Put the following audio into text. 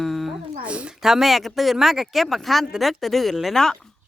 ไปทางไหน ถ้าแม่ก็ตื่นมาก็เก็บบักท่านแต่เด็กแต่ดื่นเลยเนาะ